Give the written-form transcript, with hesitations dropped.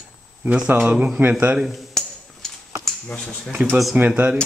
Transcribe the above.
Gonçalo, algum comentário? Aqui para o comentário.